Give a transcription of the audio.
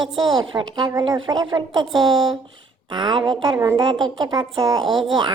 ফুটকাগুলো উপরে ফুটতেছে। তার ভেতর বন্ধুরা দেখতে পাচ্ছ এই যে।